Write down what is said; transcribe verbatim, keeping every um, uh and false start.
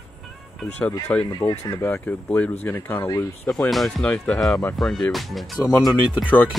I just had to tighten the bolts in the back. The blade was getting kind of loose. Definitely a nice knife to have. My friend gave it to me. So I'm underneath the truck.